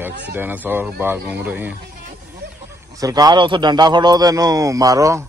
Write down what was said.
Racks dinosaur बाहर घूम रहे हैं। सरकार, ਉੱਥੋਂ ਡੰਡਾ ਫੜੋ ਤੇ ਇਹਨੂੰ ਮਾਰੋ।